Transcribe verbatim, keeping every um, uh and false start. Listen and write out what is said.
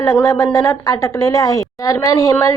लग्नबंधनात अडकलेले आहे. दरम्यान हेमल.